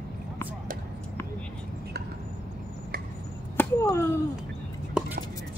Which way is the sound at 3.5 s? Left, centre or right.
Centre.